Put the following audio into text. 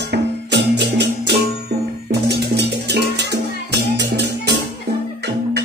(no speech)